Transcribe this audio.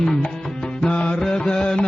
Narada.